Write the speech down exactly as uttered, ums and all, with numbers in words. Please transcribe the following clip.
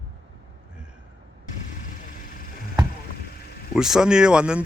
울산리에 왔는데.